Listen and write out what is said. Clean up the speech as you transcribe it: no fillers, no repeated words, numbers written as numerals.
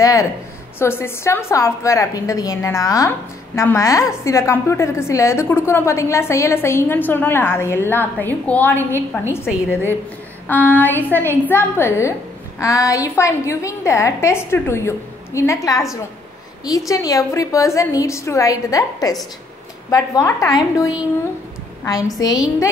So system software அப்படின்றது என்னென்னா, நம்ம சில கம்ப்யூட்டருக்கு சில இது கொடுக்குறோம் பார்த்தீங்களா, செயலை செய்யுங்கன்னு சொல்கிறோம்ல, அதை எல்லாத்தையும் கோஆர்டினேட் பண்ணி செய்கிறது. It's an example, if I am giving the test to you in a class room, each and every person needs to write the test. But what I am doing, I am saying the